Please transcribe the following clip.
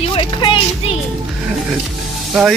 You were crazy.